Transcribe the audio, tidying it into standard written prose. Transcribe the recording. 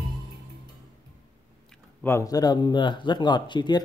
Vâng, rất âm, rất ngọt, chi tiết.